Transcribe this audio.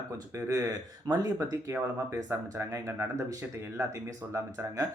கொஞ்சம் பேரு மல்லிய பத்தி கேவலமா பேச ஆரம்பிச்சுறாங்க. இங்க நடந்த விஷயத்த எல்லாத்தையுமே சொல்ல ஆரம்பிச்சுறாங்க.